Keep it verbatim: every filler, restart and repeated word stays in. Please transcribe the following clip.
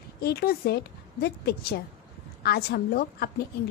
A to Z with picture. आज हम लोग अपने इंग्लिश।